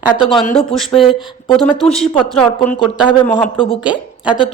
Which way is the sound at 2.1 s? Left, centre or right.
Centre.